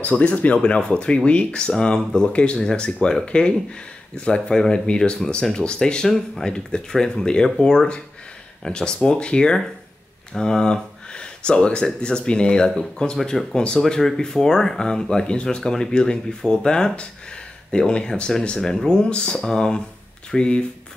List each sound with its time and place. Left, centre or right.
0.0 s speech: left